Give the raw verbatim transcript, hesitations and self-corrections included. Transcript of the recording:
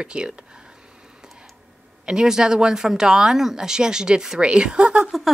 Cute. And here's another one from Dawn. She actually did three.